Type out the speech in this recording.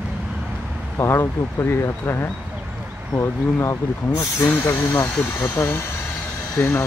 पहाड़ों के ऊपर ये यात्रा है और व्यू मैं आपको दिखाऊंगा। ट्रेन का व्यू मैं आपको दिखाता हूँ। ट्रेन।